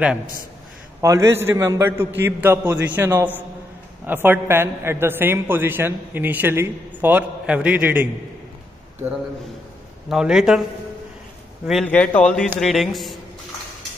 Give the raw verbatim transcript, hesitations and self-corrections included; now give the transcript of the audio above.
Grams. Always remember to keep the position of effort pan at the same position initially for every reading. Now later we will get all these readings.